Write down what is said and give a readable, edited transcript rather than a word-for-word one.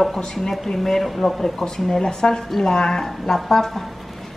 Lo cociné primero, lo precociné la papa.